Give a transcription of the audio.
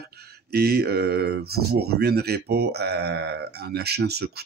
Et vous vous ruinerez pas en achetant ce couteau.